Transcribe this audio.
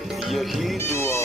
यही दुआ।